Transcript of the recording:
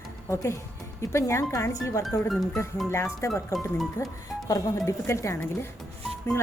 okay, ഇപ്പം ഞാൻ കാണിച്ച ഈ വർക്കൗട്ട് നിങ്ങൾക്ക്, ലാസ്റ്റത്തെ വർക്കൗട്ട് നിങ്ങൾക്ക് കുറച്ച് ഡിഫിക്കൽട്ടാണെങ്കിൽ നിങ്ങൾ